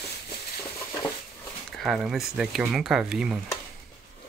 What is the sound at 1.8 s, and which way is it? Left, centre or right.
Speech, centre.